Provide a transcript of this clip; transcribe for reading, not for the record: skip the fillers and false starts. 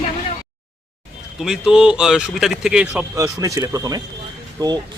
তুমি তো সুমিতাদির থেকে সব শুনেছিলে প্রথমে, তো।